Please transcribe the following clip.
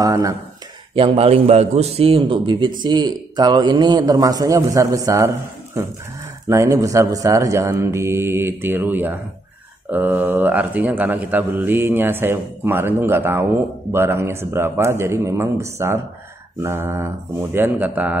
Nah, yang paling bagus sih untuk bibit sih kalau ini termasuknya besar-besar. Nah, ini besar-besar, jangan ditiru ya. Artinya karena kita belinya, saya kemarin tuh nggak tahu barangnya seberapa, jadi memang besar. Nah, kemudian kata